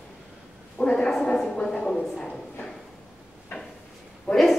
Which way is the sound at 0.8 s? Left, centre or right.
Centre.